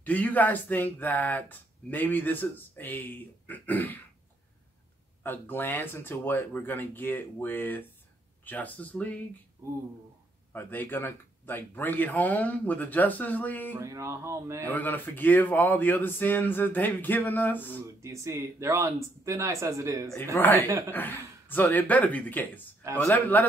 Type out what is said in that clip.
Do you guys think that maybe this is a glance into what we're going to get with Justice League? Ooh. Are they going to like bring it home with the Justice League? Bring it on home, man. And we're going to forgive all the other sins that they've given us? Ooh, DC. They're on thin ice as it is. Right. So it better be the case. Let us